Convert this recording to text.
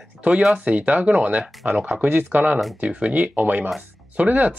問い合わせていただくのがね、確実かななんていうふうに思います。それでは。